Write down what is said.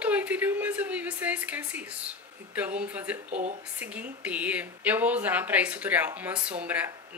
Entendeu? Mas aí você esquece isso. Então vamos fazer o seguinte. Eu vou usar pra esse tutorial uma sombra.